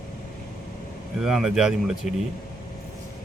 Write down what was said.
இதுதான் அந்த ஜாதி முல்லை செடி.